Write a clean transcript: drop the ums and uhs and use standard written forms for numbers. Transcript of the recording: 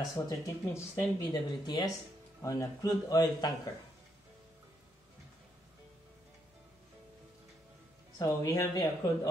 Water treatment system, BWTS, on a crude oil tanker. So we have a crude